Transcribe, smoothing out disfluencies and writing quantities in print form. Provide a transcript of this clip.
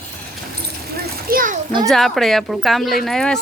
મજા આપણે આપણું કામ લઈને આવ્યા.